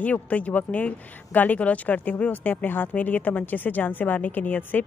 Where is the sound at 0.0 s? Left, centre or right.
Left.